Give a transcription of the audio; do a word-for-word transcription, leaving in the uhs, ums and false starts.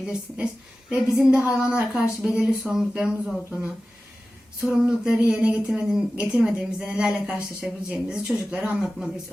Bilirsiniz. Ve bizim de hayvanlara karşı belirli sorumluluklarımız olduğunu, sorumlulukları yerine getirmediğimizde nelerle karşılaşabileceğimizi çocuklara anlatmalıyız.